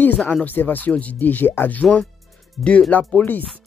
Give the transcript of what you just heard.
Mise en observation du DG adjoint de la police.